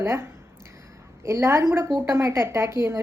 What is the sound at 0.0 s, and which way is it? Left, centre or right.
A woman's voice, right.